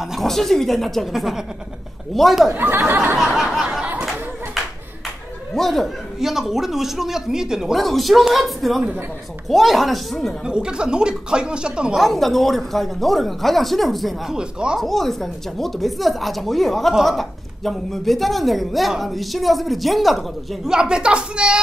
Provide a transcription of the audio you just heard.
ご主人みたいになっちゃうからさ。お前だよ。お前だよ。いや、なんか俺の後ろのやつ見えてんのかな。俺の後ろのやつってなんだよ。だからその怖い話すんなよ。なんかお客さん能力開眼しちゃったのかな。なんだ能力開眼、能力が開眼しねえ、うるせえな。そうですか。そうですかね。じゃあもっと別のやつ。あ、じゃあもういいよ、分かった分かった。じゃあもうベタなんだけどね、一緒に遊べるジェンガとかどう？ジェンガ。うわ、ベタっすね。